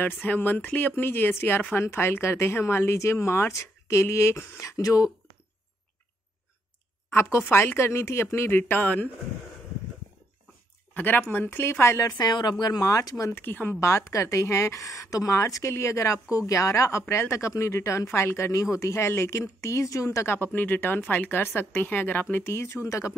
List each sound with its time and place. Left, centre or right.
0.0 s speech: left
7.1 s speech: left
7.4 s speech: left
11.0 s speech: left
12.6 s speech: left
13.3 s speech: left
13.7 s speech: left
20.5 s speech: left